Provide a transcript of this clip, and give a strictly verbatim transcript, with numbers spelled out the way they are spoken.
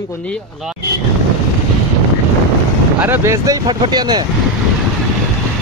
अरे भेज दे ही फटफटिया ने।